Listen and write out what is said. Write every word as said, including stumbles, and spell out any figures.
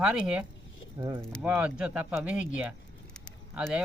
સારી છે. બસ જો તાપા બેસી ગયા આજે.